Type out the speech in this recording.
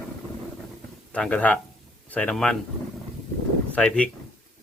ตั้งกระทะใส่น้ำมัน ใส่พริก